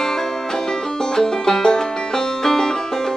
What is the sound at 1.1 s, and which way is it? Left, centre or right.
Music, centre.